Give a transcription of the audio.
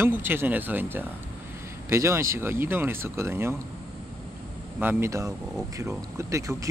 전국체전에서 이제 배정환 씨가 2등을 했었거든요. 만미터하고 5km. 그때.